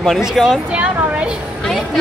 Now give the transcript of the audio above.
Money's gone? Down already.